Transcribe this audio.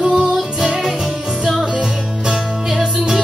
Day is dawning. There's a new